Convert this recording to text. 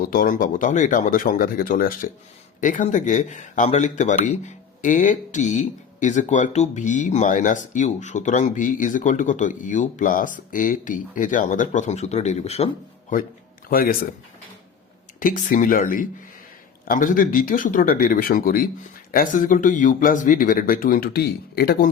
ত্বরণ পাবো। তাহলে এটা আমাদের সংজ্ঞা থেকে চলে আসছে। এখান থেকে আমরা লিখতে পারি a t is equal to v minus u। সুতরাং V is equal to কত? You plus এ টি। এই যে আমাদের প্রথম সূত্র ডেরিভেশন হয়ে গেছে। ঠিক সিমিলারলি আমরা যদি দ্বিতীয় সূত্রটা ডেরিভেশন করি, s is equal to u plus v divided by two into t, এটা কোন